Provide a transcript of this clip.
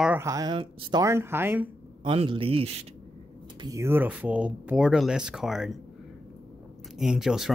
Starnheim Unleashed. Beautiful borderless card. Angels from